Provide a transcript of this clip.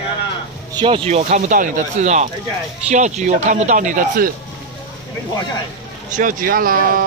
小菊，我看不到你的字哦。小菊，我看不到你的字。小菊，hello。